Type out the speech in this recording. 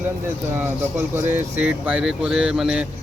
যে দখল করে সেট বাইরে করে মানে।